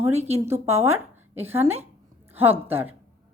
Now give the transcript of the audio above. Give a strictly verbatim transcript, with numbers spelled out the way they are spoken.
কিন্তু পাওয়ার এখানে হকদার।